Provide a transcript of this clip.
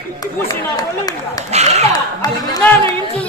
ஊசி நான் சொல்லுவீங்க. அதுக்கு என்ன?